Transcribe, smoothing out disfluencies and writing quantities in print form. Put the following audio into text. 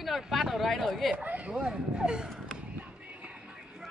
पातहरू आइरह्यो कि।